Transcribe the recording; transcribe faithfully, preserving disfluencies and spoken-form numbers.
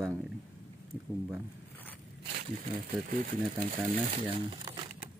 Ini, ini kumbang. Ini salah satu binatang tanah yang.